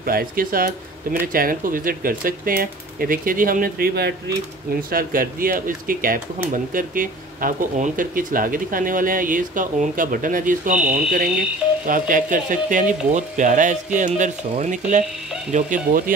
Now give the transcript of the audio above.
Price के साथ, तो मेरे चैनल को विज़िट कर सकते हैं। ये देखिए जी, हमने 3 बैटरी इंस्टॉल कर दिया। अब इसके कैप को हम बंद करके आपको ऑन करके चला के दिखाने वाले हैं। ये इसका ऑन का बटन है जी, इसको हम ऑन करेंगे तो आप चेक कर सकते हैं जी, बहुत प्यारा है। इसके अंदर साउंड निकला है जो कि बहुत ही।